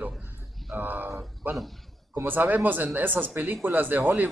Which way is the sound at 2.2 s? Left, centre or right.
Right.